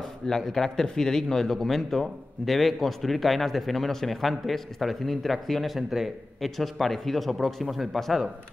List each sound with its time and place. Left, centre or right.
0.3 s a man's voice: centre
5.8 s a man's voice: centre
6.4 s a man's voice: centre